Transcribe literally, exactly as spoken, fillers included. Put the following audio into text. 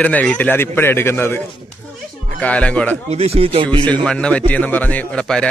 വീട്ടിൽ അത് ഇപ്പഴേ എടുക്കുന്നത്. കാലം കൂടെ പുതിയ ഷൂ ഷൂസിൽ മണ്ണ് പറ്റിയെന്നും പറഞ്ഞ് ഇവിടെ പരാ.